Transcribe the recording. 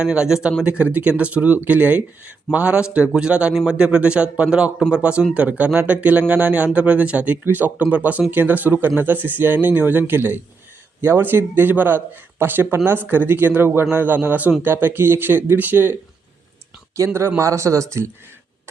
आणि राजस्थानमध्ये खरेदी केंद्र सुरू केले आहे. महाराष्ट्र, गुजरात आणि मध्य प्रदेशात 15 ऑक्टोबरपासून तर कर्नाटक, तेलंगणा आणि आंध्र प्रदेशात 21 ऑक्टोबरपासून केंद्र सुरू करण्याचा CCIने नियोजन केले आहे. यावर्षी देशभरात 550 खरेदी केंद्र उघडणार जाणार असून त्यापैकी 100-150 केंद्र महाराष्ट्रात असतील.